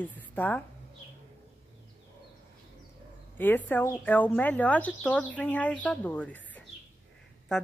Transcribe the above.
Tá? Esse é o melhor de todos os enraizadores. Tá?